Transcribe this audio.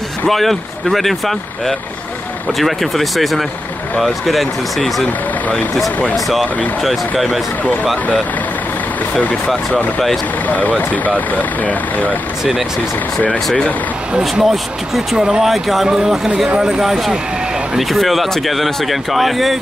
Ryan, the Reading fan. Yeah. What do you reckon for this season then? Well, it's a good end to the season. I mean, disappointing start. I mean, Joseph Gomez has brought back the feel-good factor on the place. It weren't too bad, but yeah. Anyway, see you next season. See you next season. And it's nice to go to an away game, but we're not going to get relegated. And you can feel that togetherness again, can't you? Oh, yeah.